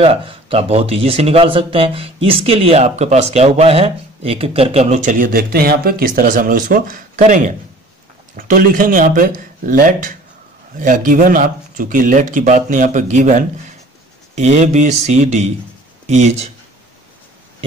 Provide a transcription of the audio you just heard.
तो आप बहुत इजी से निकाल सकते हैं। इसके लिए आपके पास क्या उपाय है, एक एक करके हम लोग चलिए देखते हैं यहाँ पे किस तरह से हम लोग इसको करेंगे। तो लिखेंगे यहाँ पे लेट या गिवन, आप चूंकि लेट की बात नहीं, यहाँ पे given ABCD is